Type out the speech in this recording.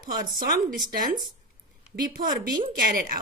For some distance before being carried out.